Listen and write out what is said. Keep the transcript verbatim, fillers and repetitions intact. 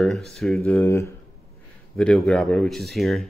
Through the video grabber, which is here.